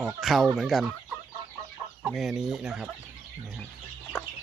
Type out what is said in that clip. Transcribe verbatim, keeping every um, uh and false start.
ออกเขาเหมือนกัน แม่นี้นะครับนี่ฮะ